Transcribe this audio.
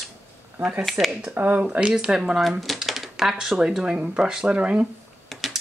Like I said, I use them when I'm actually doing brush lettering.